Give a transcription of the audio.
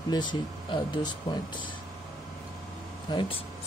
Place it at this point, right?